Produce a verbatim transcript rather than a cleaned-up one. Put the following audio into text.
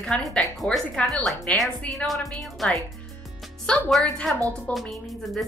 Kind of hit that coarse, it kind of like nasty, you know what I mean? Like, some words have multiple meanings, and this